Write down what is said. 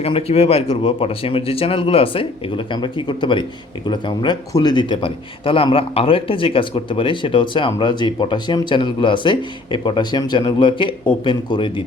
আমরা কীভাবে বাইর করব? পটাশিয়ামের যে চ্যানেলগুলো আছে এগুলোকে আমরা কি করতে পারি? এগুলোকে আমরা খুলে দিতে পারি। তাহলে আমরা আরও একটা যে কাজ করতে পারি সেটা হচ্ছে আমরা যে পটাশিয়াম চ্যানেলগুলো আছে এই পটাশিয়াম চ্যানেলগুলোকে ওপেন করে দিতে।